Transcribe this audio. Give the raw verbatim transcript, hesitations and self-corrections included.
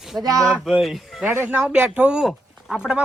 રજા. ભાઈ. રેડેશ ના, હું બેઠો હું આપણે.